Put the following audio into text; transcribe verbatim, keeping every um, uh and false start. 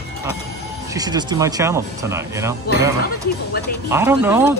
Uh, she should just do my channel tonight, you know? Whatever. Well, tell the people what they need. I don't know.